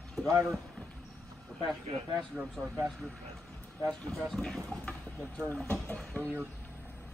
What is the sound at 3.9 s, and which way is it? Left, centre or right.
Speech, centre.